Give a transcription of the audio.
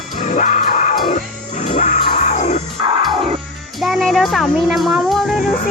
แดนไดโนเสาร์มีน้ำมะม่วงด้วยดูสิ